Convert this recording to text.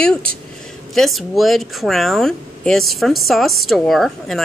This wood crown is from Sawstor, and